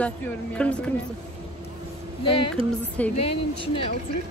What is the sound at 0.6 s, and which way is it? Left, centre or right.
Speech, centre.